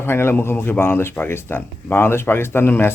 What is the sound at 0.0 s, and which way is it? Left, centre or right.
Speech, left.